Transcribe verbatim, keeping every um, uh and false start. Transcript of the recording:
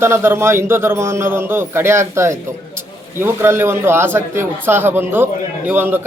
ಸನಾತನ ಧರ್ಮ, ಹಿಂದೂ ಧರ್ಮ ಅನ್ನೋದೊಂದು ಕಡೆ ಆಗ್ತಾ ಇತ್ತು. ಯುವಕರಲ್ಲಿ ಒಂದು ಆಸಕ್ತಿ, ಉತ್ಸಾಹ ಬಂದು ಈ ಒಂದು.